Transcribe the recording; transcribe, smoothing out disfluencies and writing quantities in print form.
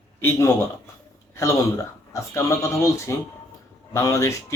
ঈদ মোবারক। Hello বন্ধুরা, আজকে আমরা কথা বলছি বাংলাদেশ।